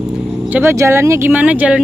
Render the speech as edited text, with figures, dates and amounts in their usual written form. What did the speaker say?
Coba jalannya gimana jalannya?